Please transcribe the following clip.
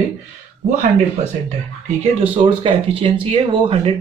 वो 100% है, ठीक है। जो सोर्स का एफिशिएंसी है वो 100।